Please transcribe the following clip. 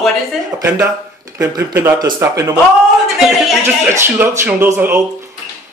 What is it? A panda? Panda, the stuffed animal. Oh, the panda, yeah, just yeah. Shoot those out.